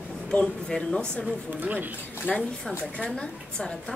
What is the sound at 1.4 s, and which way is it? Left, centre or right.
Speech, right.